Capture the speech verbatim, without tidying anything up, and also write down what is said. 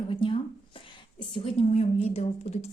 Доброго дня! Сьогодні в моєму відео будуть